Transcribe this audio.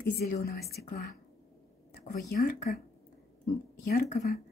Из зеленого стекла. Такого яркого.